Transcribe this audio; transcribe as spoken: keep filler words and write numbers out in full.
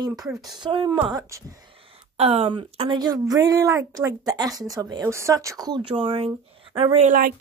Improved so much. Um, and I just really liked like the essence of it. It was such a cool drawing. I really liked.